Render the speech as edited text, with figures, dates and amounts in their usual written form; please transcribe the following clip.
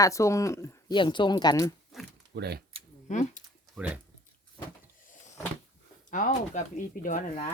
ส่งเยี่ยงส่งกัน ผู้ใด หึ ผู้ใด เอากับพี่ดอนนั่นล่ะ